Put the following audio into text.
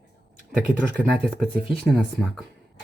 Такий трошки, знаєте, специфічний на смак.